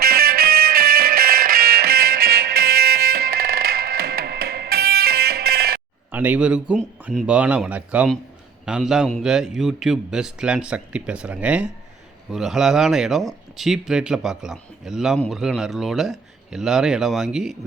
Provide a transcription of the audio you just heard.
அனைவருக்கும் அன்பான வணக்கம். நான் தான் உங்கள் YouTube best land சக்தி பேசுகிறேங்க. ஒரு அழகான இடம், சீப் ரேட்டில் பார்க்கலாம். எல்லாம் முருகன் அருளோட எல்லாரும் இடம் வாங்கி.